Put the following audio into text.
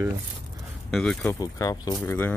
There's a couple cops over there.